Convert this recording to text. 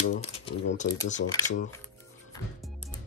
We're gonna take this off too.